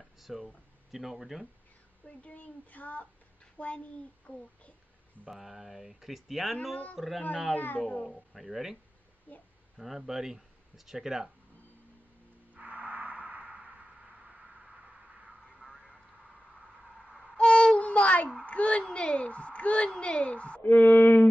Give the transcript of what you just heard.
So, do you know what we're doing? We're doing top 20 goal kicks. By Cristiano Ronaldo. Are you ready? Yep. All right, buddy. Let's check it out. Oh my goodness! Goodness!